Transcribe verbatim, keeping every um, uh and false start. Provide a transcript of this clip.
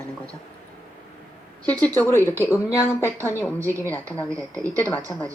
거죠. 실질적으로 이렇게 음양음 패턴이 움직임이 나타나게 될 때, 이때도 마찬가지.